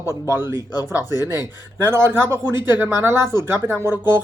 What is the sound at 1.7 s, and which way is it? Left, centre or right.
Speech, right.